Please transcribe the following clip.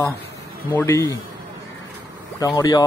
Modi ডাঙৰীয়া।